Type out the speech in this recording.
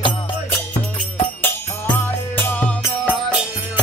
Hare Rama, Hare.